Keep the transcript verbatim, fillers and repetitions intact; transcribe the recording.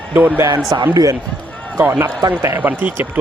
โดนแบน สาม เดือน ก็นับตั้งแต่วันที่เก็บตัว